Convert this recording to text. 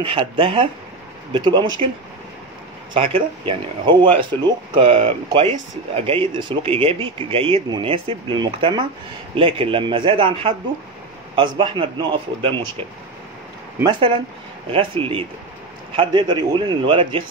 حدها بتبقى مشكلة، صح كده؟ يعني هو سلوك كويس جيد، سلوك إيجابي جيد مناسب للمجتمع، لكن لما زاد عن حده أصبحنا بنقف قدام مشكلة. مثلا غسل الايد، حد يقدر يقول ان الولد يغسل